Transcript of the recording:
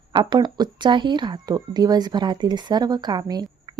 आपण उत्साही राहतो. दिवसभरातील सर्व कामे.